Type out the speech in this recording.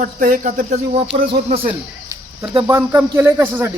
वाटतंय का तर त्याची वापरच होत नसेल तर ते बांधकाम केलंय कशासाठी?